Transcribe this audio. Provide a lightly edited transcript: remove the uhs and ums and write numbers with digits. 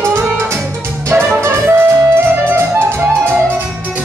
(no speech)